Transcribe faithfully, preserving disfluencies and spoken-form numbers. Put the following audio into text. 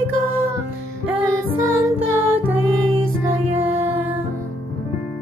El Santo de Israel.